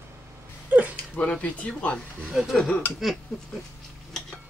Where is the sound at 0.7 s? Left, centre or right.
Centre.